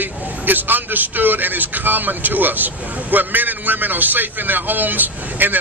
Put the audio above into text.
Is understood and is common to us, where men and women are safe in their homes and their